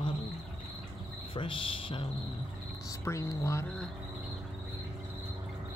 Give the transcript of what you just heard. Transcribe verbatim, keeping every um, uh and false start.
Bottled fresh um, spring water.